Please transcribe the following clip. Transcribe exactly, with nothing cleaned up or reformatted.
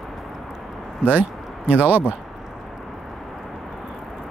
Да? Не дала бы?